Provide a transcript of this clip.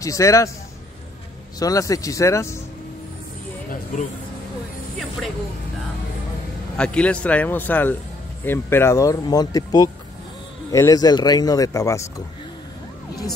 Hechiceras. ¿Son las hechiceras? Las brujas. ¿Quién pregunta? Aquí les traemos al emperador Monty Puck. Él es del reino de Tabasco.